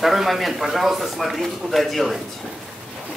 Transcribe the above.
Второй момент, пожалуйста, смотрите, куда делаете.